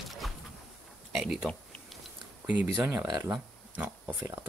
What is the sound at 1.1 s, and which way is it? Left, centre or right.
Speech, centre.